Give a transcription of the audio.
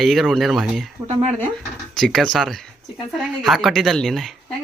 ಈಗ ಉಂಡೇನ ಮಾಮಿ. ಊಟ ಮಾಡಿದೆ. ಚಿಕನ್ ಸಾರು. ಚಿಕನ್ ಸಾರು ಹೆಂಗೆ? ಹಾಕೊಟ್ಟಿದ್ದಲ್ಲ ನೀನು.